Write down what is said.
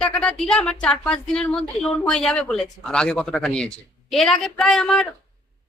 টাকাটা দিলে আমার 4-5 দিনের মধ্যে লোন হয়ে যাবে বলেছে। আর আগে কত টাকা নিয়েছে? এর আগে প্রায় আমার